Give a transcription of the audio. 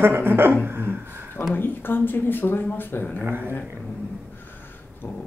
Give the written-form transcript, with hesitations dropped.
いい感じに揃いましたよね。そう。